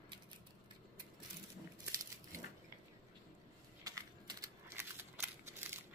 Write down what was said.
(no speech)